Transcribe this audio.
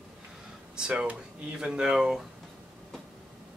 So even though